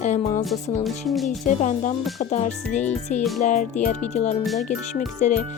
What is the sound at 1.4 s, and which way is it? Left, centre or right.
Speech, left.